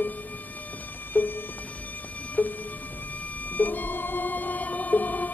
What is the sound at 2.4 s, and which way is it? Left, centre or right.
Music, left.